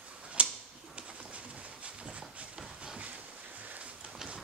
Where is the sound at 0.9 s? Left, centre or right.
Right.